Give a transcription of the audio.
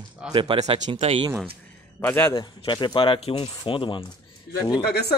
Prepara essa tinta aí, mano. Rapaziada, a gente vai preparar aqui um fundo, mano. Já aplicar essa.